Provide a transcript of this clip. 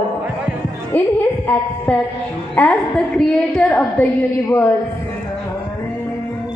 In his aspect as the creator of the universe.